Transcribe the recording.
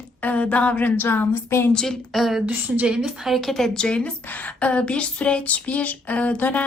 Davranacağınız, bencil düşüneceğiniz, hareket edeceğiniz bir süreç, bir dönem.